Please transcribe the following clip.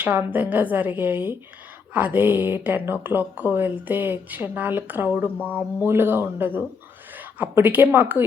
ప్రశాంతంగా జరిగాయి. అదే 10 o'clock వెళ్తే జనాలు క్రౌడ్ మామూలుగా ఉండదు. అప్పటికే మాకు.